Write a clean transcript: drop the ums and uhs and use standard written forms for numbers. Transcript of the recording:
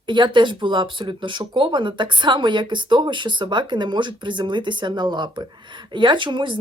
Я теж була абсолютно шокована, так само, як і з того, що собаки не можуть приземлитися на лапи. Я чомусь